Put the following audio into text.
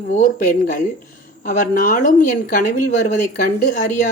ஊர் பெண்கள் அவர் நாளும் என் கனவில் வருவதைக் கண்டு அறியா.